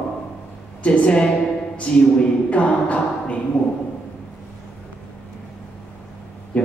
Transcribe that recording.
这些智慧加给你们。